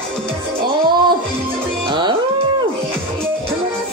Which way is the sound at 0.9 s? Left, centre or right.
Centre.